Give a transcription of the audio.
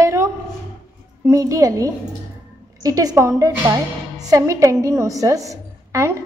Medially, it is bounded by semitendinosus and